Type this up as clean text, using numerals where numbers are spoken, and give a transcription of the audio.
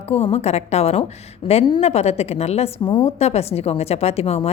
பக்குவமும் கரெக்டாக வரும். வெண்ணெய் பதத்துக்கு நல்லா ஸ்மூத்தாக பிசைஞ்சுக்கோங்க. சப்பாத்தி மாவு மாதிரி.